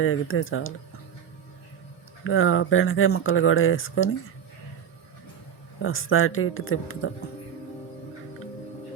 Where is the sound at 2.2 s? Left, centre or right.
Left.